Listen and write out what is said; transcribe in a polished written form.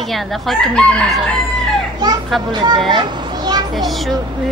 Kelganda hokimligimizni qabulida shu.